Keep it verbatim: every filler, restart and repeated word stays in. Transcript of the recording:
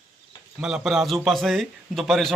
मला पण आज उपास आहे दुपारी.